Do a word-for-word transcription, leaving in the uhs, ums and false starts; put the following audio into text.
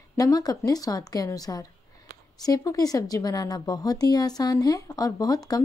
नमक अपने स्वाद के अनुसार। सेपू की सब्जी बनाना बहुत ही आसान है और बहुत कम।